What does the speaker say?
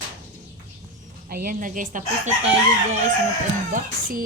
Ayan na guys, tapos na tayo guys mag-unboxing.